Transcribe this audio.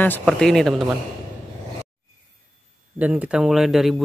Seperti ini teman-teman. Dan kita mulai dari